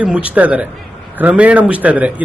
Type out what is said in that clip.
ಮುಚ್ತಾ ಇದ್ದಾರೆ, ಕ್ರಮೇಣ ಮುಚ್ತಾ ಇದ್ದಾರೆ.